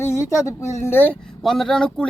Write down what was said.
ഈ ചതുപ്പിന്റെ വന്നിട്ടാണ് കുളി.